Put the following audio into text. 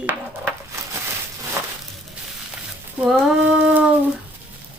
Wow!